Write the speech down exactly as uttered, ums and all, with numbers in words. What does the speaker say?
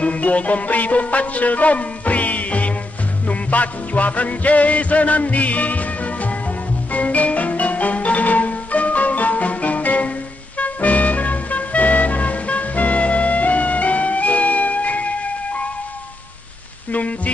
Non vuoi comprito, faccio compri, non faccio a francese Nannì. Non si